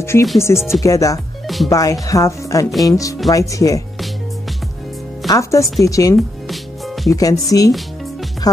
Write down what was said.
Three pieces together by half an inch right here. After stitching, you can see how